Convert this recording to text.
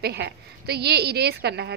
पे है, तो ये इरेज करना है।